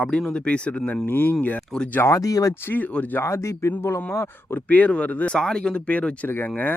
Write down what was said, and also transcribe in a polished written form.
அப்படின்னு வந்து பேசிட்டு இருந்த நீங்கள் ஒரு ஜாதியை வச்சு ஒரு ஜாதி பின்புலமாக ஒரு பேர் வருது, சாலைக்கு வந்து பேர் வச்சிருக்காங்க.